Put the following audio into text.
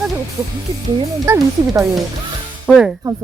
찍었어. 20 얘는 딱 20이다, 얘. 왜?